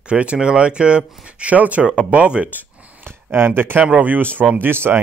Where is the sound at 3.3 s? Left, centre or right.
Right.